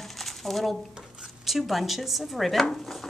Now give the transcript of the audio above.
A little two bunches of ribbon.